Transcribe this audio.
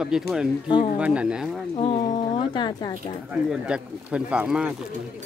กับยายทวดที่บ้านนั่นนะ อ๋อ จ้า จ้า จ้า ที่จากเพิ่นฝากมา